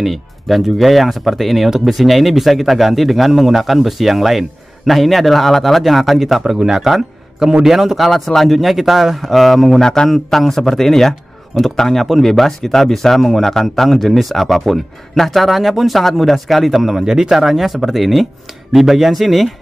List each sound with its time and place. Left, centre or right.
0.0 s speech: centre
8.0 s a man's voice: centre
8.5 s speech: centre
9.8 s a man's voice: centre
10.0 s a man's voice: centre